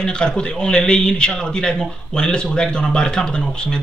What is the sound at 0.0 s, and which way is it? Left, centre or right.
Speech, left.